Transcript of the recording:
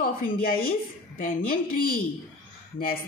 Of India is banyan tree.